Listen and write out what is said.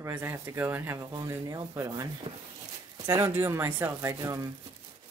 Otherwise I have to go and have a whole new nail put on. So I don't do them myself. I do them.